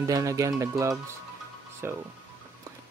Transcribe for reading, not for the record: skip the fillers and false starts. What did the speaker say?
And then again the gloves. So